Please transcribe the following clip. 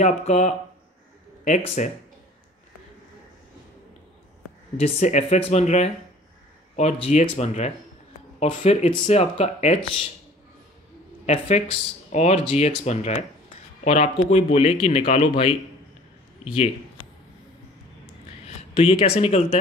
आपका x है जिससे fx बन रहा है और gx बन रहा है, और फिर इससे आपका h fx और gx बन रहा है, और आपको कोई बोले कि निकालो भाई ये, तो ये कैसे निकलता है?